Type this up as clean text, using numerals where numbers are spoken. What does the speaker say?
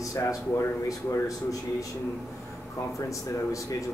SaskWater and Wastewater Association conference that I was scheduled.